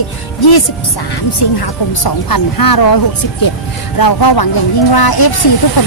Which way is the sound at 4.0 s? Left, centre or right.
Left.